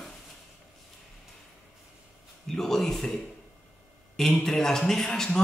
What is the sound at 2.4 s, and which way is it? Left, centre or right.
A man's voice, centre.